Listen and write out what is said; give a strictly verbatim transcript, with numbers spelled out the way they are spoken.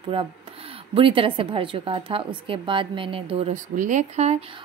पूरा बुरी तरह से भर चुका था। उसके बाद मैंने दो रसगुल्ले खाए।